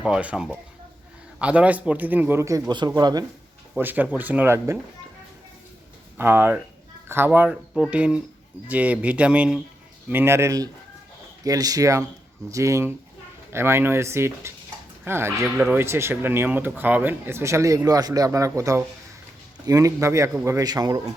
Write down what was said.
পাওয়া সম্ভব। আদারওয়াইজ প্রতিদিন গরুকে গোসল করাবেন, পরিষ্কার পরিচ্ছন্ন রাখবেন। আর খাবার প্রোটিন, যে vitamin, mineral, calcium, zinc, amino acid, হ্যাঁ, যেগুলো রয়েছে সেগুলো নিয়ম মতো খাওয়াবেন। স্পেশালি এগুলো আসলে আপনারা কোথাও ইউনিকভাবে এককভাবে সংগ্রহ।